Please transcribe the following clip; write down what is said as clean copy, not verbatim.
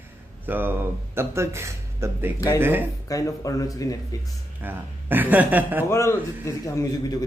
तो तब तक तब देख लेते हैं। Kind of Arunachali Netflix. हाँ। ओवरऑल जैसे कि हम म्यूजिक वीडियो को।